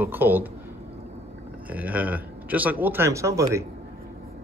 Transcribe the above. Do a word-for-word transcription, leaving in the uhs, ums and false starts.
Cold. Yeah, just like old times, huh, buddy?